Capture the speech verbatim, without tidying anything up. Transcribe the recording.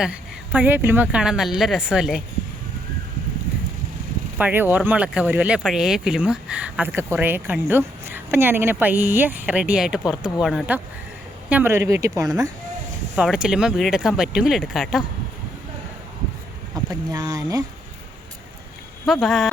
പഴയ ഫിലിമൊക്കെ കാണാൻ നല്ല രസമല്ലേ? പഴയ ഓർമ്മകളൊക്കെ വരുമല്ലേ പഴയ ഫിലിം. അതൊക്കെ കുറേ കണ്ടു. അപ്പം ഞാനിങ്ങനെ പയ്യെ റെഡിയായിട്ട് പുറത്ത് പോവാണ് കേട്ടോ. ഞാൻ പറയും ഒരു വീട്ടിൽ പോകണമെന്ന്. അപ്പോൾ അവിടെ ചെല്ലുമ്പോൾ വീടെടുക്കാൻ പറ്റുമെങ്കിൽ എടുക്കാം കേട്ടോ. അപ്പം ഞാൻ ബൈ.